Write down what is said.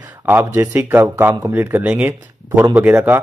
आप जैसे ही काम कंप्लीट कर लेंगे फॉर्म वगैरह का।